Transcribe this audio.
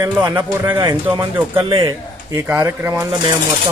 అన్నపూర్ణగా ఎంతో మంది ఒక్కళ్ళే ఈ కార్యక్రమాల్లో మేము మొత్తం.